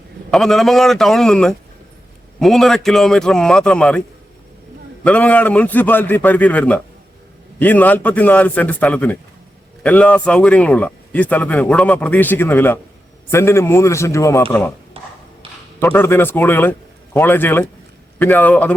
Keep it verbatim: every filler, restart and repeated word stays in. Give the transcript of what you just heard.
അപ്പൊ നെടുമങ്ങാട് ടൗണിൽ നിന്ന് മൂന്നര കിലോമീറ്റർ മാത്രം മാറി നെടുമങ്ങാട് മുനിസിപ്പാലിറ്റി പരിധിയിൽ വരുന്ന ഈ നാൽപ്പത്തിനാല് സെന്റ് സ്ഥലത്തിന്, എല്ലാ സൗകര്യങ്ങളുമുള്ള ഈ സ്ഥലത്തിന് ഉടമ പ്രതീക്ഷിക്കുന്ന വില സെന്റിന് മൂന്ന് ലക്ഷം രൂപ മാത്രമാണ്. തൊട്ടടുത്ത് തന്നെ സ്കൂളുകൾ, കോളേജുകൾ, പിന്നെ അത്.